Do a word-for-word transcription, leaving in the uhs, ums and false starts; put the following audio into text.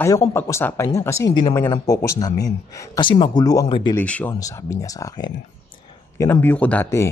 Ayaw kong pag-usapan niya kasi hindi naman yan ang focus namin. Kasi magulo ang revelation, sabi niya sa akin. Yan ang view ko dati.